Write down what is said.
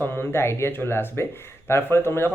সম্বন্ধে আইডিয়া চলে আসবে। তার ফলে তোমরা যখন